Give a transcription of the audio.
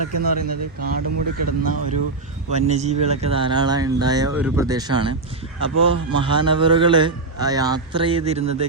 എന്ന് പറയുന്നത് കാടുമൂടി കിടന്ന ഒരു വന്യജീവികളൊക്കെ ധാരാളം ഉണ്ടായ ഒരു പ്രദേശമാണ്. അപ്പോൾ മഹാനവറുകൾ യാത്ര ചെയ്തിരുന്നത്.